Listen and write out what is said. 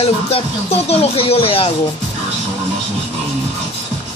Le gusta todo lo que yo le hago.